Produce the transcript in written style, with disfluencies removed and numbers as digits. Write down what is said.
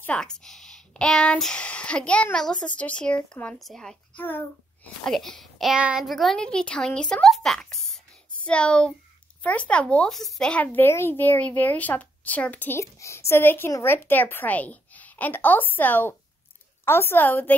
Facts. And again, my little sister's here. Come on, say hi. Hello. Okay, and we're going to be telling you some wolf facts. So, first, that wolves, they have very, very, very sharp, sharp teeth, so they can rip their prey. And also they